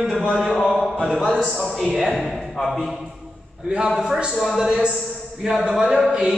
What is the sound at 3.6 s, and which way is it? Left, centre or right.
A man's voice, right.